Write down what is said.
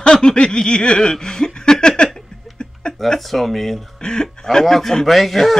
With you? That's so mean. I want some bacon.